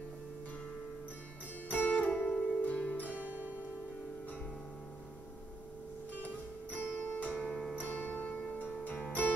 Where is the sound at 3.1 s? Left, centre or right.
Right.